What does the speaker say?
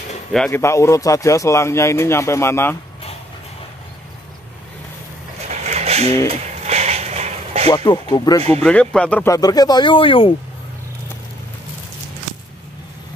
Ya, kita urut saja selangnya ini nyampe mana. Ini, waduh, gombreng-gombrengnya banter-banternya toh yuyu.